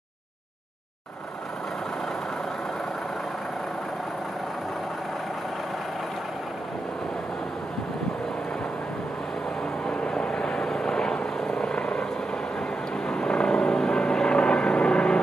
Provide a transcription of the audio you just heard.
(no speech)